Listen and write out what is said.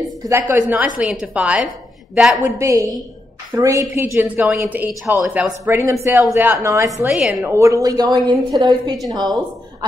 Because that goes nicely into 5, that would be 3 pigeons going into each hole. If they were spreading themselves out nicely and orderly going into those pigeonholes, I